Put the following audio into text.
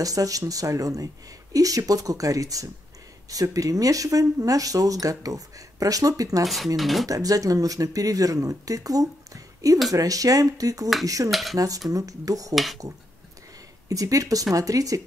Достаточно соленой. И щепотку корицы. Все перемешиваем, наш соус готов. Прошло 15 минут, обязательно нужно перевернуть тыкву. И возвращаем тыкву еще на 15 минут в духовку. И теперь посмотрите,